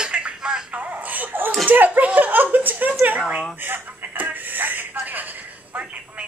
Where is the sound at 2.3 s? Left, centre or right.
Right.